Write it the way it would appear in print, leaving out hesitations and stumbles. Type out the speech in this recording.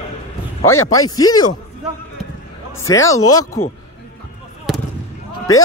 Olha, pai e filho! Cê é louco! Pelo